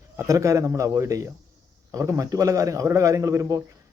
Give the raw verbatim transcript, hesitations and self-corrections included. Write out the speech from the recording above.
അത്തരക്കാരെ നമ്മൾ അവോയ്ഡ് ചെയ്യുക. അവർക്ക് മറ്റു പല കാര്യങ്ങൾ, അവരുടെ കാര്യങ്ങൾ വരുമ്പോൾ.